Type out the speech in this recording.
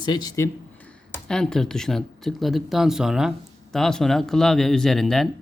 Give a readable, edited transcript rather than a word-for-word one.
Seçtim. Enter tuşuna tıkladıktan sonra daha sonra klavye üzerinden.